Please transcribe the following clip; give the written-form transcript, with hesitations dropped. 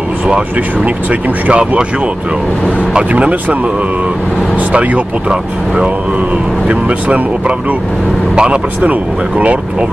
Zvlášť když v nich cítím šťávu a život, jo. Ale tím nemyslím starýho Pottera, jo. Tím myslím opravdu Pána prstenů, jako Lord of